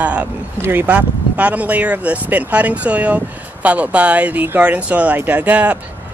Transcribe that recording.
Very bottom layer of the spent potting soil, followed by the garden soil I dug up.